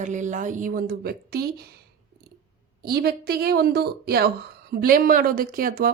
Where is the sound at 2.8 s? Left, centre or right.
Right.